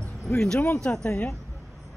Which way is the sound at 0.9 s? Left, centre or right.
Left.